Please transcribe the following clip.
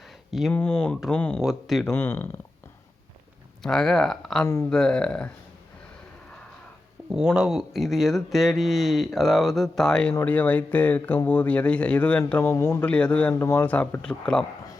இம்மூன்றும் ஒத்திடும். ஆக அந்த உணவு இது எது தேடி, அதாவது தாயினுடைய வயிற்றில் இருக்கும்போது எது வேண்டுமோ மூன்றில் எது வேண்டுமானாலும் சாப்பிட்டிருக்கலாம்.